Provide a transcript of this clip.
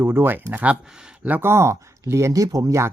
ดูด้วยนะครับ แล้วก็เหรียญที่ผมอยาก